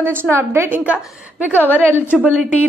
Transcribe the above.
సంబంధించిన అప్డేట్, ఇంకా మీకు ఎవరు ఎలిజిబిలిటీ.